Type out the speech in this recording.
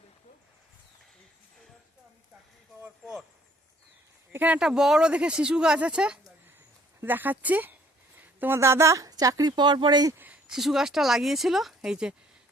এখানে একটা বড় দেখে শিশু গাছ আছে, দেখাচ্ছি। তোমার দাদা চাকরি পাওয়ার পরে এই শিশু গাছটা লাগিয়েছিল। এই যে।